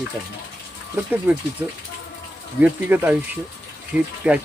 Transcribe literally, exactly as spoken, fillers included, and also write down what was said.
आहे. प्रत्येक व्यक्तीचं व्यक्तिगत आयुष्य हे त्या.